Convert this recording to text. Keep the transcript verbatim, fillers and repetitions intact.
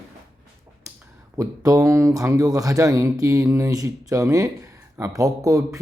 보통 광교가 가장 인기 있는 시점이 아, 벚꽃.